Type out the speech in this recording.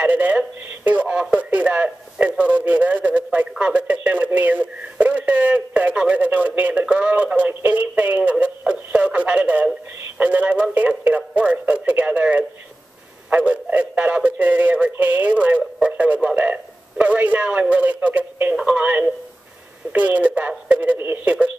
Competitive. You also see that in Total Divas, if it's like a competition with me and Rusev, to a competition with me and the girls, or like anything, I'm so competitive. And then I love dancing, of course, but together if that opportunity ever came, of course I would love it. But right now I'm really focusing on being the best WWE superstar.